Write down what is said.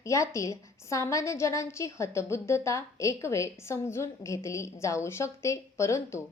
यातील सामान्यजनांची हतबुद्धता एकवेळ समजून घेतली जाऊ शकते, परंतु.